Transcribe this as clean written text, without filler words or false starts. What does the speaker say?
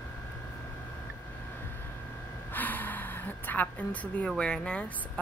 Tap into the awareness.